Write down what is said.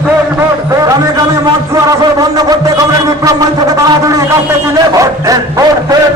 গ্রামে গ্রামে মদ জুয়ার আসর বন্ধ করতে কমরেড বিপ্লব মৈত্রকে তাড়াতাড়ি কাস্তে চিহ্নে ভোট দেন, ভোট দেন।